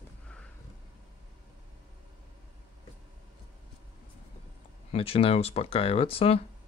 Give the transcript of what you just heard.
Начинаю успокаиваться.